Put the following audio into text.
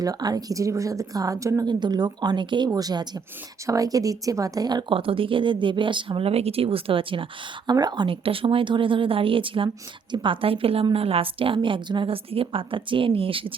আর খিচুড়ি প্রসাদ খাওয়ার জন্য কিন্তু লোক অনেকেই বসে আছে, সবাইকে দিচ্ছে পাতায়। আর কত দিকে যে দেবে আর সামলাবে কিছুই বুঝতে পারছি না। আমরা অনেকটা সময় ধরে ধরে দাঁড়িয়েছিলাম যে পাতাই পেলাম না। লাস্টে আমি একজনের কাছ থেকে পাতা চেয়ে নিয়ে এসেছি।